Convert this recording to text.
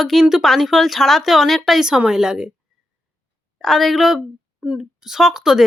কিন্তু পানি ফল ছাড়াতে অনেকটাই সময় লাগে, আর এগুলো শক্ত।